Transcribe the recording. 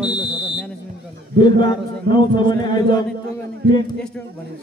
बेलबाङ 9 छ भने आयोजक 10।